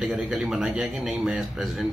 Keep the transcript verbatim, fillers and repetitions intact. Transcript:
Categorically मना किया कि नहीं, मैं प्रेसिडेंट।